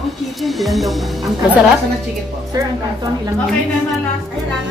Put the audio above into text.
Masarap? Chicken po. Sir, ang karton ilang Okay na, malas.